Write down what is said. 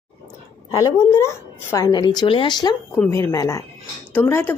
Hello বন্ধুরা, finally চলে আসলাম কুম্ভের মেলায়। তোমরা হয়তো